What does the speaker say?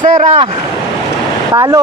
Tera. Talo.